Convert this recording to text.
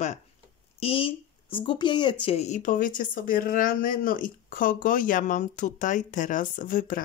I zgłupiejecie i powiecie sobie: rany, no i kogo ja mam tutaj teraz wybrać?